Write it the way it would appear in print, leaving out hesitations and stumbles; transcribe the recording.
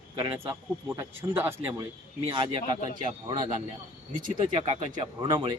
करण्याचा खूप मोठा छंद असल्यामुळे मी आज या काकांच्या भावना जाणल्या. निश्चितच या काकांच्या भावनामुळे.